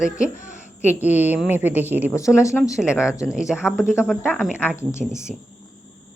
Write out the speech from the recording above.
কেটে মেপে দেখিয়ে দিব। চলে আসলাম সেলাই করার জন্য। এই যে হাফ বডি কাপড়টা আমি 8 ইঞ্চি নিছি।